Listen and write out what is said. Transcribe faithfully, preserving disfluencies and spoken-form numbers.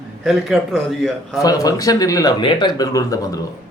Helicopter ಅದು. Function ಇರಲಿಲ್ಲ, ಅವ್ರು ಲೇಟಾಗಿ ಬೆಂಗಳೂರಿಂದ ಬಂದರು.